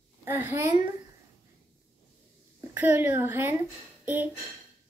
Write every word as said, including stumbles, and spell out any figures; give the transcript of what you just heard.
Renne, que le renne est.